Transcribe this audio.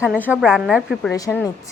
এখানে সব রান্নার প্রিপারেশন নিচ্ছে।